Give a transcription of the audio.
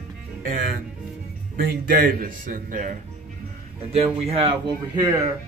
and Bing Davis in there. And then we have over here